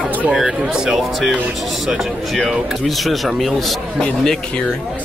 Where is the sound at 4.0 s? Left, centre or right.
Centre.